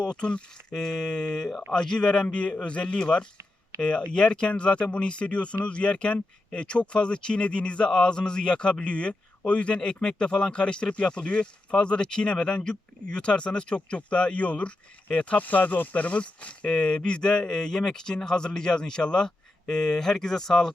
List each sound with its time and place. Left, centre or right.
0.0 s speech: left
0.7 s speech: centre; by 16.6 s left
16.6 s speech: left